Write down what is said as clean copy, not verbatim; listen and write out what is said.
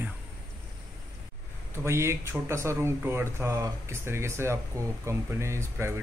तो भाई ये एक छोटा सा रूम टूर था, किस तरीके से आपको कंपनीज प्राइवेट।